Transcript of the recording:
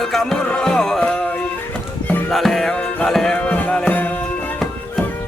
กะมุรโอย ลาแล้ว ลาแล้ว ลาแล้ว